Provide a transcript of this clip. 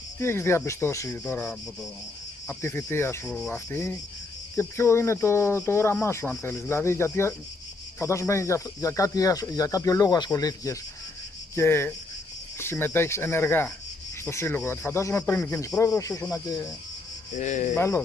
Τι έχεις διαπιστώσει τώρα από τη θητεία σου αυτή και ποιο είναι το όραμά σου, αν θέλεις; Δηλαδή, γιατί φαντάζομαι για κάποιο λόγο ασχολήθηκες και συμμετέχεις ενεργά στο σύλλογο. Γιατί φαντάζομαι πριν γίνεις πρόεδρος ήσουν και μέλος.